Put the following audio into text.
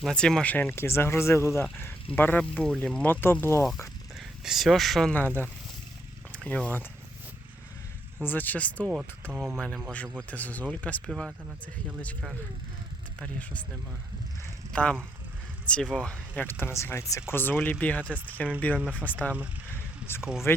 На ці машинки загрузив туди барабулі, мотоблок, все, що треба. І от. Зачасту от того у мене може бути зозулька співати на цих яличках. Тепер її щось нема. Там ці во, як то називається, козулі бігати з такими білими хвостами.